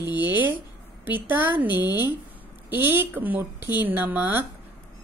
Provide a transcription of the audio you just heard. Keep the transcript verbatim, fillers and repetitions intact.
लिए पिता ने एक मुट्ठी नमक।